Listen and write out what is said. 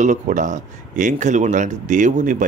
కూడా ఏం కలిగి ఉండాలంటే దేవుని భయం.